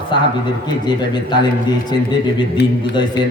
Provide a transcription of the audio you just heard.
সাহাবীদেরকে যেভাবে তালিম দিয়েছেন, যেভাবে দিন বুঝাইছেন।